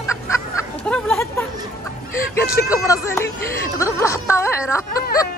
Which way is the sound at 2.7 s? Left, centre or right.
Centre.